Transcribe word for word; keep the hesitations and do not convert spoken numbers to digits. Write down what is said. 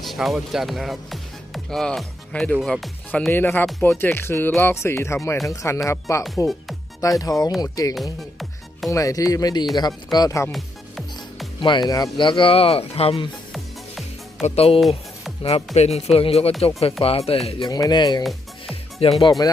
เช้าวันจันทร์นะครับ ก็ให้ดูครับ คันนี้นะครับ โปรเจกต์คือลอกสีทำใหม่ทั้งคันนะครับ ปะผุใต้ท้องหัวเก๋ง ตรงไหนที่ไม่ดีนะครับ ก็ทำ ใหม่นะครับ แล้วก็ทำ ประตูนะครับ เป็นเฟืองยกกระจกไฟฟ้าแต่ยังไม่แน่ยัง ยังบอกไม่ได้